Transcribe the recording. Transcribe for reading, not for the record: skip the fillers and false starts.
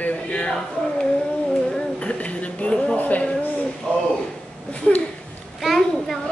Baby girl. And a beautiful face.